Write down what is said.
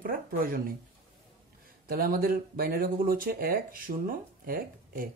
করার প্রয়োজন নেই। তাহলে আমাদের বাইনারি অঙ্কগুলো হচ্ছে 1 0 1 1।